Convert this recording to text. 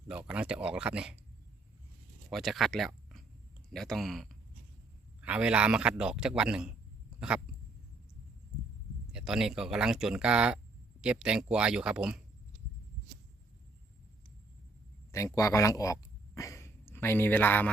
ดอกกำลังจะออกแล้วครับนี่ พอจะคัดแล้ว เดี๋ยวต้องหาเวลามาคัดดอกสักวันหนึ่งนะครับ แต่ตอนนี้ก็กำลังจนก็เก็บแตงกวาอยู่ครับผม แตงกวากำลังออก ไม่มีเวลามา